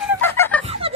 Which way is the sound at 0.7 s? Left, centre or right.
Right.